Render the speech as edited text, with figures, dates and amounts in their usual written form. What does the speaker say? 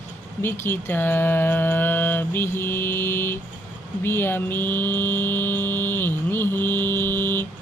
বিকিতাবিহি বিয়ামিনিহি।